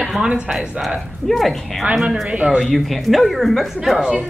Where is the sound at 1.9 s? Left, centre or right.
Centre.